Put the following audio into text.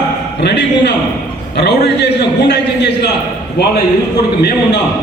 రెడీగా ఉన్నాం. రౌడీలు చేసిన, గూండాయిజం చేసిన వాళ్ళ ఎదుర్కోవడానికి మేము ఉన్నాం.